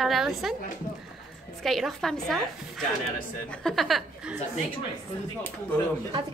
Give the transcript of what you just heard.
Dan Ellison. Skated off by myself. Dan Ellison. Boom.